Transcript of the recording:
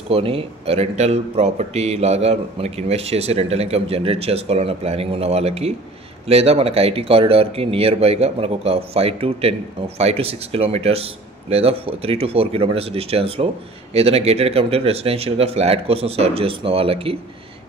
చేసుకొని rental property లాగా మనకి ఇన్వెస్ట్ చేసి rental income generate చేసుకోవాలన్న ప్లానింగ్ ఉన్న వాళ్ళకి, లేదా మనకి IT కారిడార్కి నియర్ బైగా మనకు ఒక 5 to 10, 5 to 6 kilometers లేదా 3 to 4 kilometers డిస్టెన్స్లో ఏదైనా గేటెడ్ కమ్యూనిటీ రెసిడెన్షియల్గా ఫ్లాట్ కోసం సర్చ్ చేస్తున్న వాళ్ళకి.